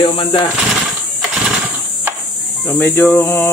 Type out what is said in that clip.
Umandar. So medyo